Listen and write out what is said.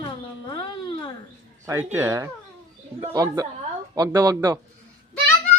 পাইতে অক দাও, অক দাও, অক দাও।